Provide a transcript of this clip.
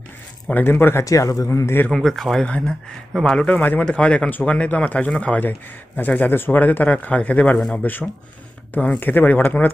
অনেকদিন পরে খাচ্ছি আলু বেগুন দিয়ে, এরকম করে খাওয়াই হয় না। এবং আলুটাও মাঝে মধ্যে খাওয়া যায়, কারণ সুগার নেই তো আমার, তার জন্য খাওয়া যায়। তাছাড়া যাদের সুগার আছে তারা খেতে পারবে না অবশ্য। তো আমি খেতে পারি হঠাৎ হঠাৎ।